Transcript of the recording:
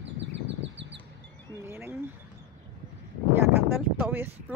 Miren. Y acá anda el Toby.